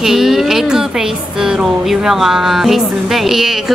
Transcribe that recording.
에그 베이스로 유명한 베이스인데 이게 그